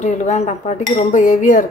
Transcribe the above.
வேண்டாம், பாட்டிக்கு ரொம்ப ஹெவியாக.